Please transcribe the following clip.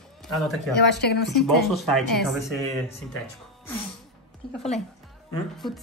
Ah, não, tá aqui, ó. Eu acho que é grama Futebol sintética. Society, então vai ser sintético. O que que eu falei? Hum?